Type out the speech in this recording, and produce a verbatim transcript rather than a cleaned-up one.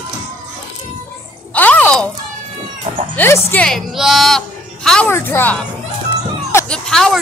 Oh! This game, the Power Drop. The Power.